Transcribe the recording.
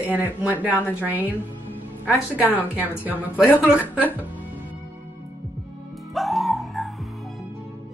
And it went down the drain. I actually got it on camera too. I'm gonna play a little clip. Oh no.